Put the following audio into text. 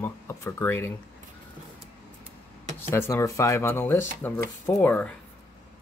Up for grading. So that's number 5 on the list. Number 4.